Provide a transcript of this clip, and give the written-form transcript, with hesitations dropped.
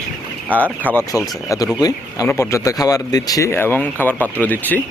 আর খাবার চলছে, এতটুকুই। আমরা পর্যাপ্ত খাবার দিচ্ছি এবং খাবার পাত্র দিচ্ছি।